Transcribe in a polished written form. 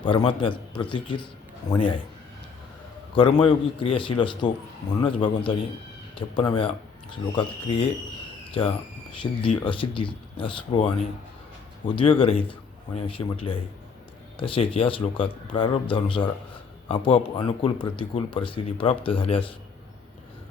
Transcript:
परमात्म्यात प्रतिष्ठित होणे आहे. कर्मयोगी क्रियाशील असतो, म्हणूनच भगवंतांनी 56व्या श्लोकात क्रियेच्या सिद्धी असिद्धी अस्पृह आणि उद्वेगरहित होण्याविषयी म्हटले आहे. तसेच या श्लोकात प्रारब्धानुसार आपोआप अनुकूल प्रतिकूल परिस्थिती प्राप्त झाल्यास.